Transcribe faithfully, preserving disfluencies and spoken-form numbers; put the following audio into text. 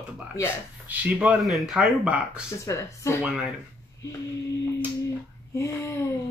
The box. Yes. She bought an entire box. Just for this. For one item. Yeah.